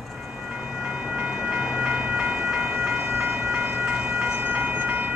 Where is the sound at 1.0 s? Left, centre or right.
Right.